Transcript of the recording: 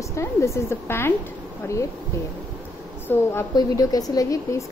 This is the pant और ये tell. सो आपको ये वीडियो कैसी लगी प्लीज़।